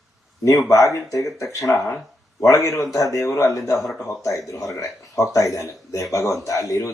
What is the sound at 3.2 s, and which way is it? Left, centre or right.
Speech, left.